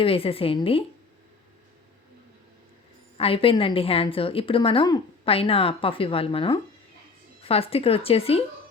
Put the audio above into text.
వేసేసేయండి. అయిపోయిందండి హ్యాండ్స్. ఇప్పుడు మనం పైన పఫ్ ఇవ్వాలి. మనం ఫస్ట్ ఇక్కడ వచ్చేసి.